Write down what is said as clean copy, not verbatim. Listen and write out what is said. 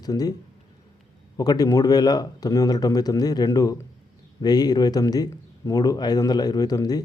1 3999, 2 1029, 3 529.